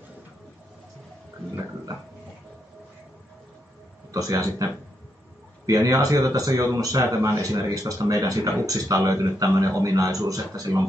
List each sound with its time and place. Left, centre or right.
4.1 s speech: right
5.7 s speech: right